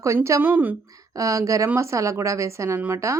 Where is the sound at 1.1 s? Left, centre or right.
Right.